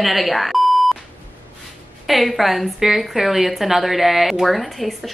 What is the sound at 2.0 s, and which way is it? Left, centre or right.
Speech, centre.